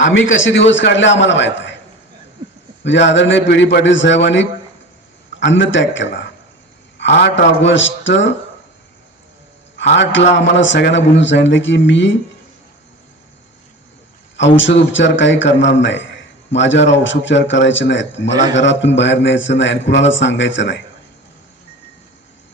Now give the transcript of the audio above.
आम्ही कसे दिवस काढले आम्हाला माहीत आहे. म्हणजे आदरणीय PD Patil साहेबांनी अन्नत्याग केला. 8 ऑगस्ट 8ला आम्हाला सगळ्यांना बोलून सांगितलं की मी औषध उपचार काही करणार नाही, माझ्यावर औषधोपचार करायचे नाहीत, मला घरातून बाहेर न्यायचं नाही आणि कुणाला सांगायचं नाही.